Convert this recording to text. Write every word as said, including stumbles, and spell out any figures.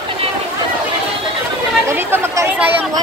Ganito magkaisa yung.